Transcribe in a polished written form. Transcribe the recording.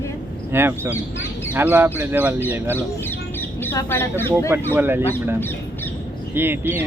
હે સોનું, હાલો આપણે દવા લઈ આવી. હાલો. પોપટ બોલે લીમડા, ટી ટી.